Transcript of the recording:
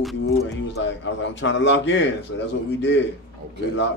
Woo, and he was like, I was like, I'm trying to lock in. So that's what we did. Okay. We locked.